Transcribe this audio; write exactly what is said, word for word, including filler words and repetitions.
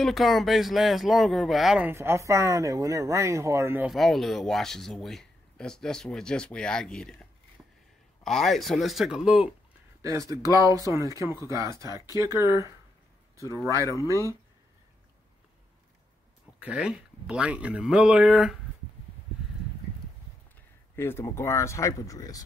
Silicone base lasts longer, but I don't. I find that when it rains hard enough, all of it washes away. That's that's where just where I get it. All right, so let's take a look. That's the gloss on the Chemical Guys Tie Kicker to the right of me. Okay, blank in the middle here. Here's the Meguiar's Hyperdress.